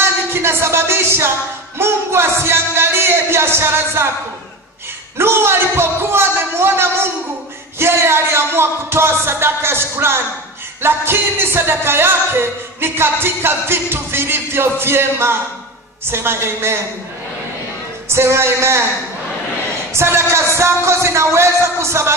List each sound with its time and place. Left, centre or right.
0.3 s music: right
5.1 s music: right
18.0 s music: right
19.9 s music: right